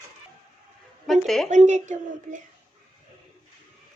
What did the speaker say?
ಮತ್ತೆ? ಒಂದೆತ್ತು ಮೊಬ್ಲೆ.